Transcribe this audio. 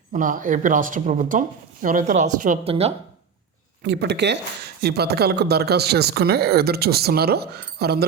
మన ఏపీ రాష్ట్ర ప్రభుత్వం. ఎవరైతే రాష్ట్ర వ్యాప్తంగా ఇప్పటికే ఈ పథకాలకు దరఖాస్తు చేసుకుని ఎదురు చూస్తున్నారో వారందరికీ.